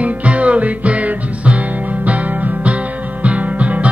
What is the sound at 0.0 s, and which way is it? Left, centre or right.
Music, right.